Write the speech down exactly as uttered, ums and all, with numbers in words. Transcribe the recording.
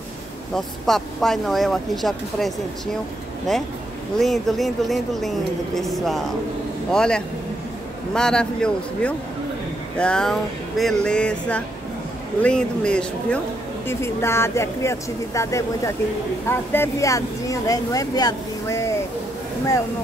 Nosso Papai Noel aqui já com um presentinho, né? Lindo, lindo, lindo, lindo, pessoal. Olha, maravilhoso, viu? Então, beleza. Lindo mesmo, viu? Criatividade, a criatividade é muito aqui. Até viadinho, né? Não é viadinho, é... Como é o nome?